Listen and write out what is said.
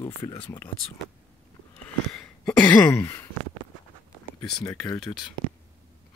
So viel erstmal dazu. Bisschen erkältet.